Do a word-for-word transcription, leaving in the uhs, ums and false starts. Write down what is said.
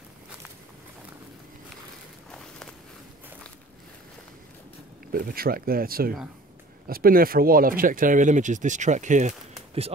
Bit of a track there too. Yeah. That's been there for a while. I've checked aerial images. This track here, this